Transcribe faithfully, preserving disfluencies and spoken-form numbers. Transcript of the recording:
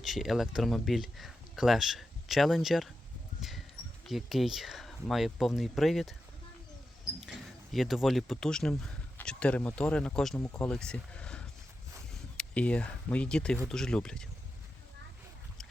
Чи електромобіль Clash Challenger, який має повний привід, є доволі потужним, чотири мотори на кожному колесі. І мої діти його дуже люблять.